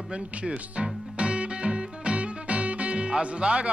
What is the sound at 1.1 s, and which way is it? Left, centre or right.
Music, right.